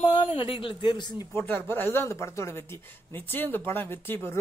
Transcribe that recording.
நடிகர்களை தேர்வு செஞ்சு போட்டார் பாரு, அதுதான் அந்த படத்தோட வெற்றி. நிச்சயம் இந்த படம் வெற்றி பெறும்.